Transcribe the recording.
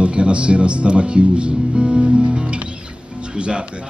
Che la sera stava chiuso. Scusate.